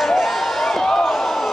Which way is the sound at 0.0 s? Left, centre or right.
Centre.